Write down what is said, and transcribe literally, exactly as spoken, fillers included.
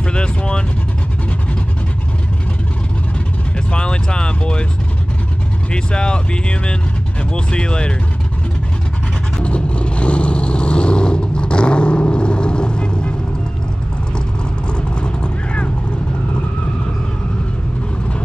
For this one. It's finally time, boys. Peace out, be human, and we'll see you later.